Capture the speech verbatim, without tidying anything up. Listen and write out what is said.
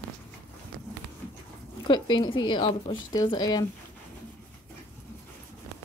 Quick, Phoenix, eat it all before she steals it again.